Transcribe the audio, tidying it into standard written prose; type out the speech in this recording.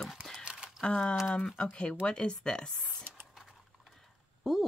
Okay, what is this? Ooh.